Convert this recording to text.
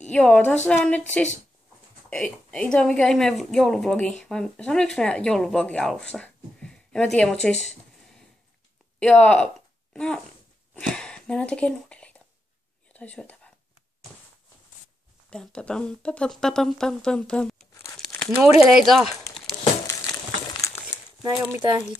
Joo, tässä on nyt siis. Ei tää ole mikään ihme jouluvlogi. Vai sanoinko mä jouluvlogi alussa? En mä tiedä, mut siis. Ja no, mennään tekemään nuudeleita. Jotain syötävää. Pam, pam, pam, pam, pam, pam, pam, pam. Nuudeleita! Nää ei oo mitään.